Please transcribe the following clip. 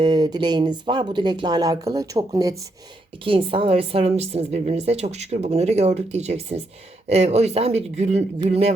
dileğiniz var. Bu dilekle alakalı çok net iki insan böyle sarılmışsınız birbirinize. Çok şükür bugünleri gördük diyeceksiniz. O yüzden bir gülme.